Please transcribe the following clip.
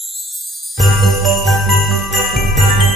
(no speech)